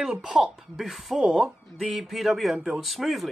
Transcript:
Little pop before the PWM builds smoothly.